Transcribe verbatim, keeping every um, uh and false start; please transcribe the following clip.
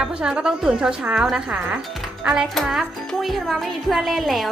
เพราะฉะนั้นก็ต้องตื่นเช้าๆนะคะ อะไรครับพรุ่งนี้ธันวาไม่มีเพื่อนเล่นแล้ว